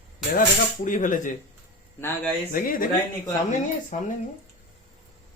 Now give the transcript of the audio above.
দেখা দেখা, পুড়িয়ে ফেলেছে। না গাইস, দেখি দেখি, সামনে নিয়ে, সামনে নিয়ে।